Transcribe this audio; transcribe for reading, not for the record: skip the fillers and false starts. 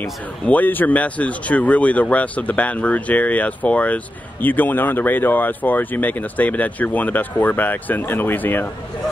What is your message to really the rest of the Baton Rouge area as far as you going under the radar, as far as you making a statement that you're one of the best quarterbacks in Louisiana?